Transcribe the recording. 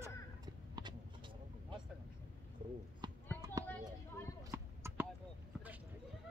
Krug.